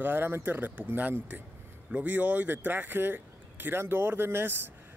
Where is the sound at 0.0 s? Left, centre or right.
Right.